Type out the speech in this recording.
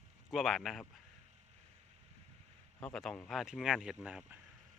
กว่าบาทนะครับ เราก็ต้องพาทีมงานเฮ็ดนะครับ